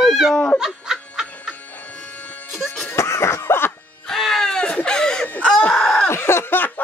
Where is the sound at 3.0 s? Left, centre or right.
Left.